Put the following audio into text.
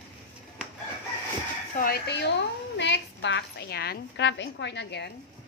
So, ito yung next box. Ayan. Crab and corn again.